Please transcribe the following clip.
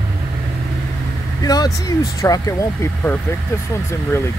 You know, it's a used truck. It won't be perfect. This one's in really